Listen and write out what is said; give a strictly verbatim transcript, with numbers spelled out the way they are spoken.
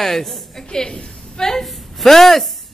Yes. Okay. First. First.